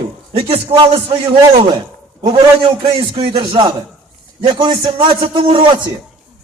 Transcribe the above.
Які склали свої голови в обороні української держави, як у 18-му році.